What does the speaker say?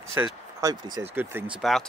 It says, hopefully says good things about